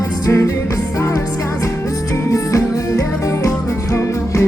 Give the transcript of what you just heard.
Turn into starry skies. Let's do this and I never wanna come.